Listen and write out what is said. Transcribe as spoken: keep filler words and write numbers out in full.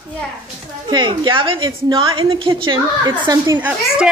Yeah. Okay, Gavin, it's not in the kitchen. It's something upstairs.